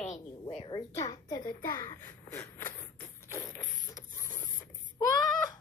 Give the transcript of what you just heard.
January. Da da da da. Whoa!